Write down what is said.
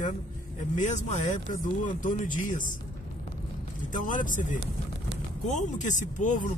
É a mesma época do Antônio Dias. Então olha para você ver como que esse povo no